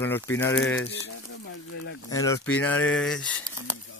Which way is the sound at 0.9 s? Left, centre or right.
Left.